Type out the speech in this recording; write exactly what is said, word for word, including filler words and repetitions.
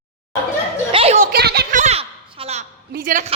এই ওকে আগে খাওয়া, শালা নিজেরা।